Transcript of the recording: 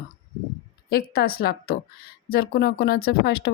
1 तास लागतो. जर कुणाकुणाचं फास्ट.